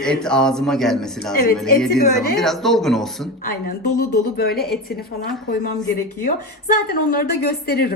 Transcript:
Et ağzıma gelmesi lazım. böyle Evet, eti böyle yediğin zaman biraz dolgun olsun. Aynen, dolu dolu böyle etini falan koymam gerekiyor. Zaten onları da gösteririm.